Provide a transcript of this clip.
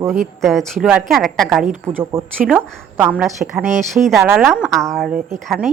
ছিল আর কি, আর একটা গাড়ির পুজো করছিল। তো আমরা সেখানে এসেই দাঁড়ালাম। আর এখানেই।